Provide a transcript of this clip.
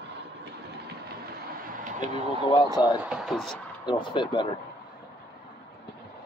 Maybe we'll go outside because it'll fit better.